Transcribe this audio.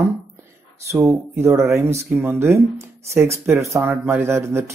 So இதோட rhyme scheme வந்து Shakespeare sonnet மாதிரி தான் இருந்துட்டு.